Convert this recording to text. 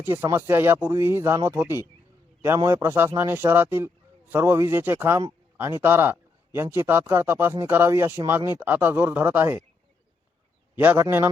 समस्या यापूर्वीही जाणवत होती. त्यामुळे प्रशासनाने शहरातील सर्व विजेचे खांब आणि तारा यांची तात्काळ तपासणी करावी, अशी मागणी आता जोर धरत आहे. या घटनेनंतर.